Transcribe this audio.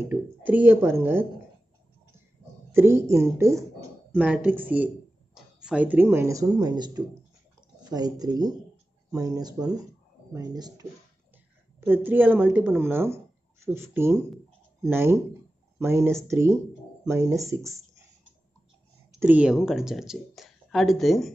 2. 3 பாருங்கள், 3 into matrix A, 5 3 -1 -2, 5 3 -1 -2. இப்போ 3ஆல் multi பண்ணோம்னா 15 9 -3 -6, 3ஏவும் கிடச்சாச்சு. அடுத்து.